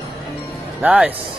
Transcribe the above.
Nice.